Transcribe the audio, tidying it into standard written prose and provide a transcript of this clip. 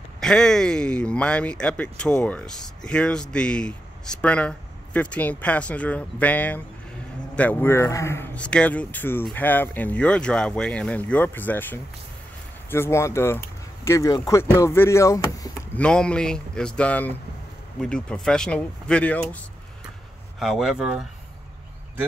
Hey, Miami Epic Tours. Here's the Sprinter 15 passenger van that we're scheduled to have in your driveway and in your possession. Just want to give you a quick little video. Normally it's done, we do professional videos. However, this